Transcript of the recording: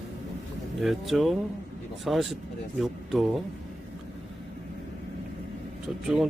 이쪽 46도, 저쪽은.